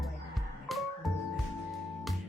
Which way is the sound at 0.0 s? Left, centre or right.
Centre.